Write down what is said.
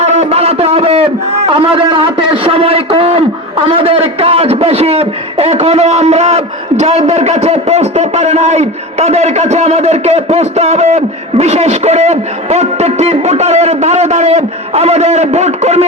আরো বাড়াতে হবে। আমাদের হাতে সময় কম, আমাদের কাজ বেশি। এখনো আমরা যাদের কাছে পৌঁছতে পারে নাই তাদের কাছে আমাদেরকে পৌঁছতে হবে। বিশেষ করে প্রত্যেকটি ভোটারের ধারে ধারে আমাদের ভোট কর্মী।